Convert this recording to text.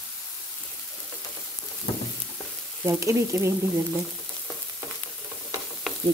ያው ቅቤ ቅቤ እንዲልልን።